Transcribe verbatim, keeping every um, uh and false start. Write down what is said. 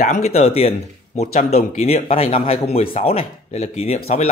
Tám cái tờ tiền một trăm đồng kỷ niệm phát hành năm hai không một sáu này, đây là kỷ niệm sáu mươi lăm.